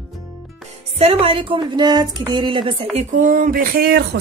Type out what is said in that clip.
السلام عليكم البنات، كي دايرين؟ لاباس عليكم؟ بخير.